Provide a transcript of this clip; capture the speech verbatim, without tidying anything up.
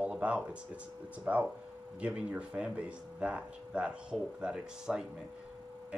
About. It's, it's, it's about giving your fan base that, that hope, that excitement.